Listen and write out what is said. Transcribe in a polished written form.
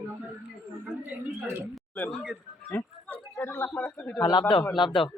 হ্যাঁ, লাভ দাও, লাভ দাও।